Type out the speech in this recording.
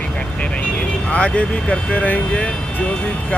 करते रहेंगे, आगे भी करते रहेंगे। जो भी।